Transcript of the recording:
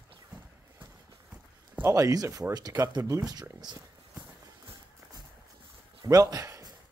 All I use it for is to cut the blue strings. Well,